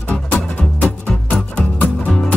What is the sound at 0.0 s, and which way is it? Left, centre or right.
Music, left.